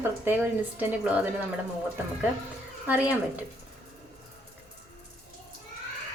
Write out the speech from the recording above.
പ്രത്യേക ഒരു instant glow തന്നെ നമ്മുടെ മുഖത്ത് നമുക്ക് അറിയാൻ പറ്റും.